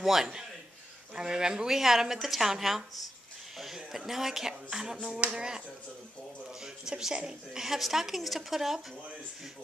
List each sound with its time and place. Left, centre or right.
0.0 s a woman's voice: centre
6.9 s a woman's voice: centre